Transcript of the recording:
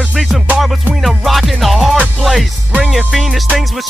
Leaps and bar between a rock and a hard place. Bringing fiendish things with.